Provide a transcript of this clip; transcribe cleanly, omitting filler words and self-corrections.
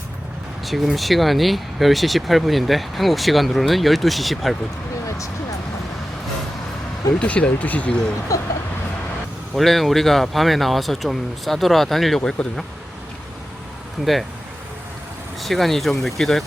지금 시간이 10시 18분인데 한국 시간으로는 12시 18분. 우리 왜 치킨 안 사? 12시다, 12시 지금. 원래는 우리가 밤에 나와서 좀 싸돌아 다니려고 했거든요. 근데 시간이 좀 늦기도 했고.